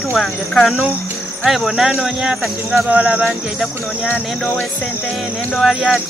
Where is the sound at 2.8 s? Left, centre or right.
Centre.